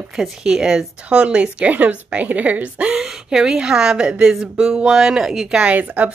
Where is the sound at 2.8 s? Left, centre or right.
Centre.